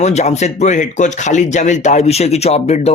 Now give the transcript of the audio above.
জামশেদপুরের head coach Khalid Jamil, তার বিষয়ে কিছু আপডেট দেওয়া।